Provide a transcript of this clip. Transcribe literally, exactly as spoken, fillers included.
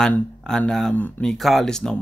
And, and um, me call this number.